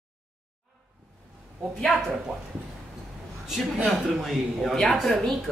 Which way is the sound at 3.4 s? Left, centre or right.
Centre.